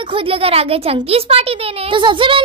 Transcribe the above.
खुद लेकर आ गए चंकीज पार्टी देने। तो सबसे पहले।